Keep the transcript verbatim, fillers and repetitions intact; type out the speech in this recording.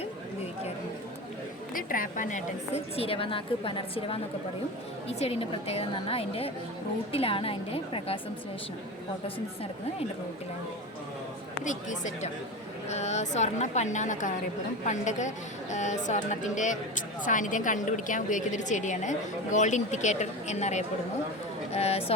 ഉപയോഗിക്കാറുണ്ട്. ഇത് ട്രാപ്പാനാറ്റൻസ്, ചിരവനാക്ക്, പനർച്ചിരവ എന്നൊക്കെ പറയും. ഈ ചെടീന്റെ പ്രത്യേകത എന്ന് പറഞ്ഞാൽ അതിന്റെ റൂട്ടിലാണ് അതിന്റെ പ്രകാശസംശ്ലേഷണം, ഫോട്ടോസിന്തസിസ് നടക്കുന്നത് അതിന്റെ റൂട്ടിലാണ്. ഇത് ഇക്വിസെറ്റം, സ്വർണ്ണ പന്ന എന്നൊക്കെ അറിയപ്പെടും. പണ്ടൊക്കെ സ്വർണത്തിന്റെ സാന്നിധ്യം കണ്ടുപിടിക്കാൻ ഉപയോഗിക്കുന്നൊരു ചെടിയാണ്. ഗോൾഡ് ഇൻഡിക്കേറ്റർ എന്നറിയപ്പെടുന്നു.